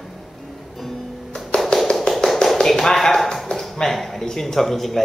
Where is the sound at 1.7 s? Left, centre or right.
Left.